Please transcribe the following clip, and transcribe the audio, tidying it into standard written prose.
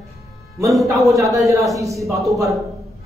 मनमुटाव हो जाता है जरा सी इसी बातों पर।